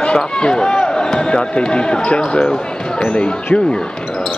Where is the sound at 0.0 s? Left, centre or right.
Left.